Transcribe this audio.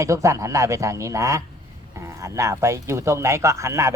ทุกท่านหันหน้าไปทางนี้นะ หันหน้าไปอยู่ตรงไหนก็หันหน้าไป